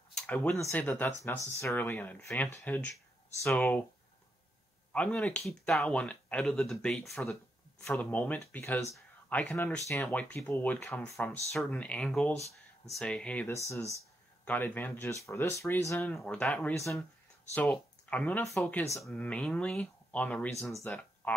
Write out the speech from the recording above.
I wouldn't say that that's necessarily an advantage. So I'm going to keep that one out of the debate for the moment, because I can understand why people would come from certain angles and say, hey, this has got advantages for this reason or that reason. So I'm going to focus mainly on the reasons that